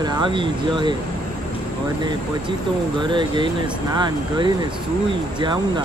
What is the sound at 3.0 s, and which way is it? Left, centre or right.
Speech, centre.